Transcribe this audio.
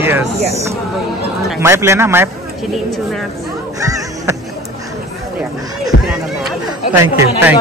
Yes. Map लेना, map. Do you need two maps? There. You can have a map. Thank you. Thank.